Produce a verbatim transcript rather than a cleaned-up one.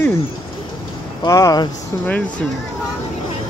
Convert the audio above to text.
Wow, it's amazing.